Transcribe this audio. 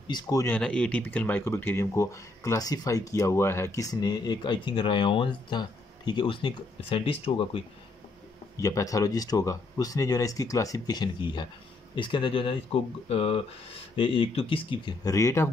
इसको जो है ना एटिपिकल माइकोबैक्टीरियम को क्लासीफाई किया हुआ है किसने, एक I think रायोन था, ठीक है, उसने साइंटिस्ट होगा कोई या पैथोलॉजिस्ट होगा, उसने जो है ना इसकी क्लासिफिकेशन की है। इसके अंदर जो है ना इसको एक तो किसकी रेट ऑफ।